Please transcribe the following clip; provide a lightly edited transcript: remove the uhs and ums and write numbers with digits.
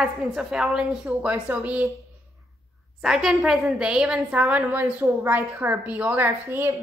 Husbands of Evelyn Hugo. So we start in present day when someone wants to write her biography.